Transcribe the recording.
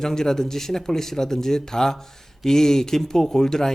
예정지라든지 시네폴리스라든지 다 이 김포 골드라인.